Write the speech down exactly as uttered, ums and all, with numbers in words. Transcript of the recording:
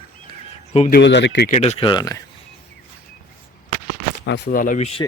खूप दिवस झाले क्रिकेटच खेळला नाही, असं झाला विषय.